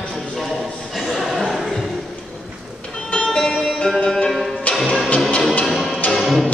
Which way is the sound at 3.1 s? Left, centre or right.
Centre.